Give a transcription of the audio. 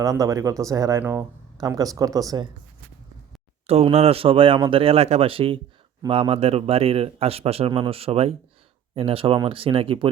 রান্দাবাড়ি করতেছে, হেরাইনো কাম কাজ করতেছে। তো ওনারা সবাই আমাদের এলাকাবাসী বা আমাদের বাড়ির আশপাশের মানুষ সবাই, এনা সব আমার চিনাকি।